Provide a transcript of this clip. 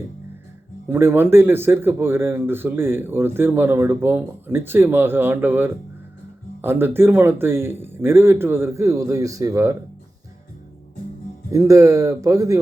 உம்முடைய மந்தையிலே சேர்க்கப் போகிறேன் என்று சொல்லி ஒரு தீர்மானம் எடுப்போம். நிச்சயமாக ஆண்டவர் அந்த தீர்மானத்தை நிறைவேற்றுவதற்கு உதவி செய்வார். இந்த பகுதி.